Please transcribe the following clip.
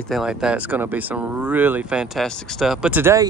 Like that. It's going to be some really fantastic stuff. But today